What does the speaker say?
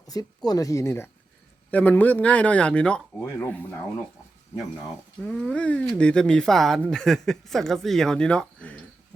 10 กว่านาทีนี่แหละ แต่มันมืดง่ายเนาะยามนี้เนาะ โอ้ย ลมมันหนาวเนาะ ยามหนาว เอ้ย ดีแต่มีฝาอันสังกะสีเฮานี่เนาะ เออ